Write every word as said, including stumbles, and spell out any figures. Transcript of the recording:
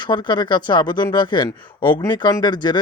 সরকারের কাছে আবেদন রাখেন অগ্নিকাণ্ডের জেরে।